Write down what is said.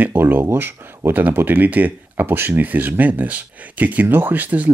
Ο λόγος όταν αποτελείται από συνηθισμένες και κοινόχρηστες.